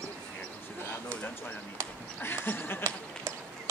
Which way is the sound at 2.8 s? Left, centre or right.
Right.